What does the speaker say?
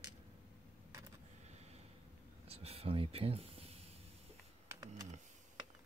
That's a funny pin.